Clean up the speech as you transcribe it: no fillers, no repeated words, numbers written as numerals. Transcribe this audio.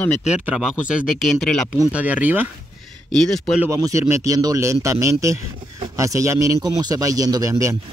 A meter trabajos es de que entre la punta de arriba y después lo vamos a ir metiendo lentamente hacia allá. Miren cómo se va yendo, vean, vean.